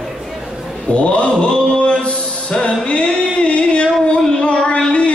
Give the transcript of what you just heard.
وهو السميع العليم.